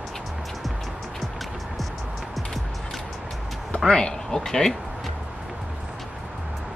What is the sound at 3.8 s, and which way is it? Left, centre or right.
Speech, left.